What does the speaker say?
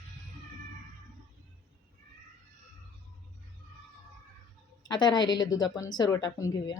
आता राहिलेलं दूध आपण सर्व टाकून घेऊया.